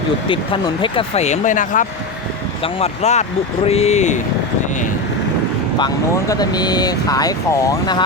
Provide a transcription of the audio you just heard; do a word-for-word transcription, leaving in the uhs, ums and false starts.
อยู่ติดถนนเพชรเกษมเลยนะครับ จังหวัดราชบุรีนี่ ฝั่งนู้นก็จะมีขายของนะครับ